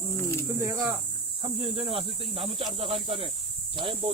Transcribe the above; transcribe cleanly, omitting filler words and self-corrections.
근데 내가 30년 전에 왔을 때 이 나무 자르다 가니까 자연보호.